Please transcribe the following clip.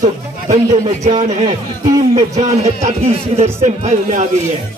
तो बंदे में जान है, टीम में जान है, तभी इधर सेमीफाइनल में आ गई है।